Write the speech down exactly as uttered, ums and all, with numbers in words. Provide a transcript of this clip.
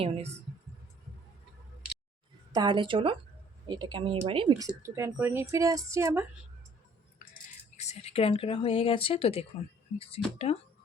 Mayonnaise. তাহলে চলুন, এটাকে আমি এবারে মিক্সিতে গ্রাইন্ড করে নিয়ে ফিরে আসছি আবার। মিক্সারে গ্রাইন্ড করা হয়ে গেছে। তো দেখুন, মিক্সিংটা।